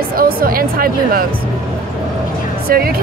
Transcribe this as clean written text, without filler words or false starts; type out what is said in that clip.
There's also anti-blue mode. So you can